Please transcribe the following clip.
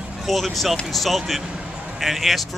Call himself insulted and ask for